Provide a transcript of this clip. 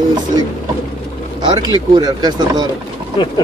Jisai arklį kūrė, ar kas ten daro?